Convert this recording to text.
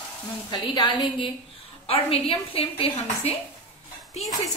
मूंगफली डालेंगे और मीडियम फ्लेम पे हम इसे 3 से